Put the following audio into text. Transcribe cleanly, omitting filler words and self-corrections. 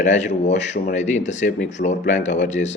Attached washroom అనేది ఇంతసేపు మీకు floor plan cover చేశాను.